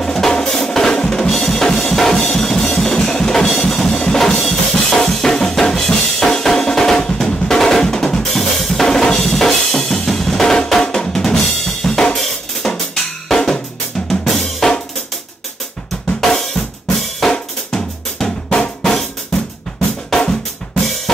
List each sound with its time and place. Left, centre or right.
0.0 s drum: centre
1.7 s music: centre
4.3 s drum kit: centre
8.8 s drum: centre
16.2 s drum kit: centre